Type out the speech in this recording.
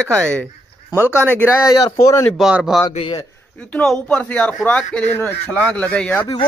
देखा है मलका ने गिराया यार, फौरन ही बाहर भाग गई है। इतना ऊपर से यार खुराक के लिए इन्होंने छलांग लगाई है। अभी वो।